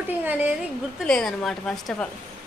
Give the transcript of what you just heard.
Shooting అనేది గుర్తు లేదనమాట first of all.